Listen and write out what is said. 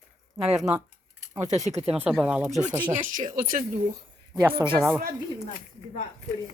Наверно, оце скільки ти насобирала вже Саша. Ну, це я ще, оце з двох. Я Ну, це сожрала. слабі в нас два коріння.